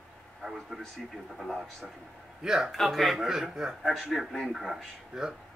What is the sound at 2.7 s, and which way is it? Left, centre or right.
Speech, centre.